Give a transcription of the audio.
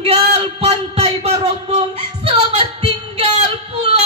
Tinggal Pantai Barombong, selamat tinggal Pulau.